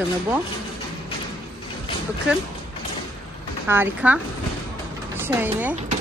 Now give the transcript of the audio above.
Bu. Bakın. Harika. Şöyle.